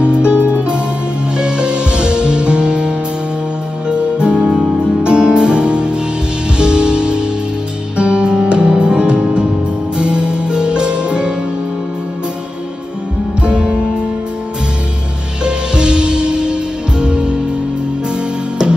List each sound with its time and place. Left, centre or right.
0.0 s music: right
3.9 s music: right
13.4 s music: right
15.4 s music: right